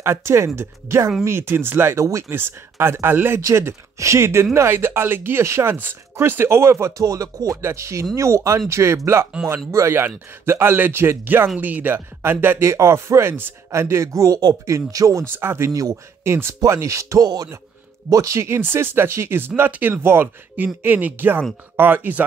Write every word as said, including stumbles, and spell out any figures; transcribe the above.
Attend gang meetings like the witness had alleged. She denied the allegations. Christie, however, told the court that she knew Andre Blackman Bryan, the alleged gang leader, and that they are friends and they grew up in Jones Avenue in Spanish Town. But she insists that she is not involved in any gang or is